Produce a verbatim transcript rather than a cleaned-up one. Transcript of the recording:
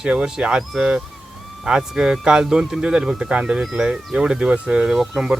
या वर्षी आज आज काल दोन तीन दिवस झाले फक्त कांदा विकलाय. एवढे दिवस ऑक्टोबर.